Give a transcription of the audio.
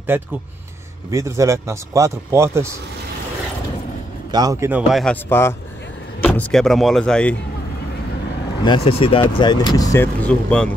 Sintético, vidros elétricos nas quatro portas. Carro que não vai raspar nos quebra-molas aí nessas cidades aí, nesses centros urbanos.